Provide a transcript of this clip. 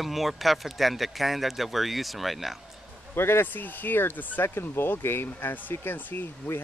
More perfect than the calendar that we're using right now. We're gonna see here the second ball game. As you can see, we